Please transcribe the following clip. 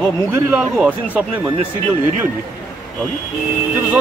अब मुगेरीलालको हसिन सपने भन्ने सिरियल हेऱ्यो नि अघि, त्यो त।